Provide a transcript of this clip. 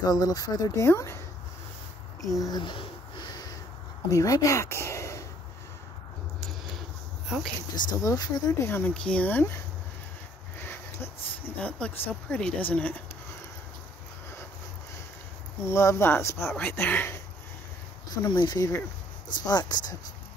Go a little further down and I'll be right back. Okay, just a little further down again. Let's see, that looks so pretty, doesn't it? Love that spot right there. It's one of my favorite spots to